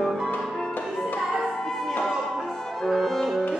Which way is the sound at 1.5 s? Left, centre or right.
Centre.